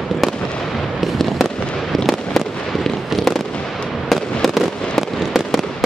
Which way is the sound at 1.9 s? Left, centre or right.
Centre.